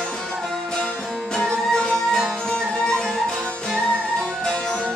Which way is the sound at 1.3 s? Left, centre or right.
Centre.